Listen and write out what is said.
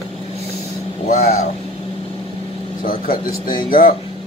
Wow. So I cut this thing up.